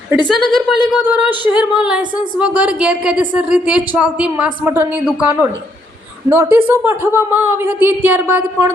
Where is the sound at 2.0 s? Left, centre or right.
Centre.